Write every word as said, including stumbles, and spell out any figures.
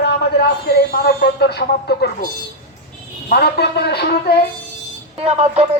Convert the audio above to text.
আমাদের আজকের এই মানববন্ধন সমাপ্ত করব। মানববন্ধনের শুরুতে মাধ্যমে।